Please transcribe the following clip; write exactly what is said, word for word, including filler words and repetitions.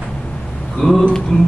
그 분.